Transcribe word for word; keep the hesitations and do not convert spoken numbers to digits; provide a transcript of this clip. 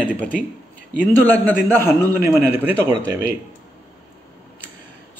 ಅಧಿಪತಿ, ಇಂದು ಲಗ್ನದಿಂದ ಹನ್ನೊಂದನೇ ಮನೆ ಅಧಿಪತಿ ತಗೊಳ್ತೇವೆ.